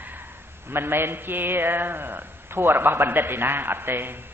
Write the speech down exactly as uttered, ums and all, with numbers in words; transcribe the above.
មិនមែនជាធម៌របស់បណ្ឌិតឯណាអត់ទេ។